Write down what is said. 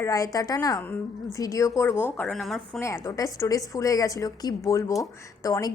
রায়তাটা না ভিডিও করব, কারণ আমার ফোনে এতটা স্টোরেজ ফুল হয়ে গেছিলো কি বলবো। তো অনেক।